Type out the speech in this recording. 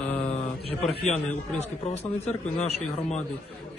Точніше, парафіяни Української православної церкви нашої громади.